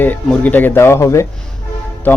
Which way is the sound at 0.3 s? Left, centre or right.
Left.